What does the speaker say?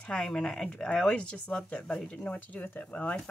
Time, and I always just loved it, but I didn't know what to do with it. Well, I